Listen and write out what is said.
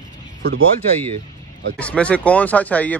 Football चाहिए? इसमें से कौन सा चाहिए?